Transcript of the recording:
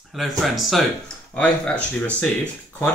Hello friends, so I've actually received quite